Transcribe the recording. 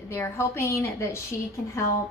They're hoping that she can help.